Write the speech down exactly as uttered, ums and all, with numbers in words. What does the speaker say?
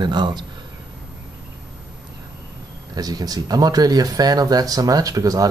And out, as you can see. I'm not really a fan of that so much because I